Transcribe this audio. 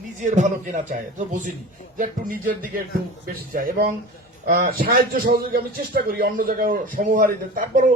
নিজের ভালো কেনা চায়, তো বুঝিনি যে একটু নিজের দিকে একটু বেশি চায় এবং সাহায্য সহযোগিতা আমি চেষ্টা করি অন্য জায়গায় সমহারিতে, তারপরও।